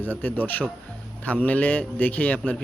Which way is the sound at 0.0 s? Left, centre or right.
Left.